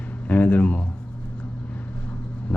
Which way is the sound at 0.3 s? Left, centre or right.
Left.